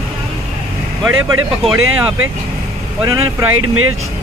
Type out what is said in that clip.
बड़े बड़े पकौड़े हैं यहाँ पे, और इन्होंने फ्राइड मिर्च।